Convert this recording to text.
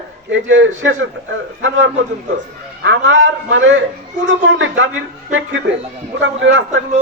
এই যে শেষ সানোয়ার পর্যন্ত আমার মানে কোনো মৌলিক দাবির প্রেক্ষিতে মোটামুটি রাস্তাগুলো।